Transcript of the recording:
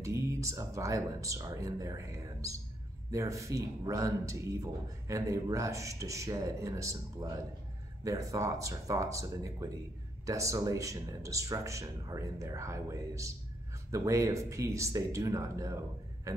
Deeds of violence are in their hands. Their feet run to evil, and they rush to shed innocent blood. Their thoughts are thoughts of iniquity. Desolation and destruction are in their highways. The way of peace they do not know, and